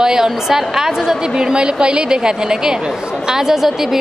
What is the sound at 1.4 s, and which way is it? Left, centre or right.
A woman's voice, centre.